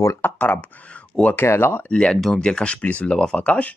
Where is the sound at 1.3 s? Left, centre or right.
Left.